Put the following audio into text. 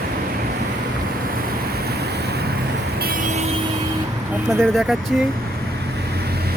আপনাদের দেখাচ্ছি।